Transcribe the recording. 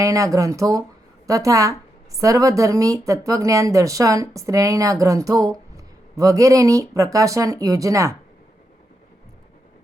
શ્રેણીના ગ્રંથો તથા સર્વધર્મી તત્વજ્ઞાન દર્શન શ્રેણીના ગ્રંથો વગેરેની પ્રકાશન યોજના.